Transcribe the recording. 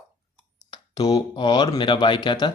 तो और मेरा y क्या था?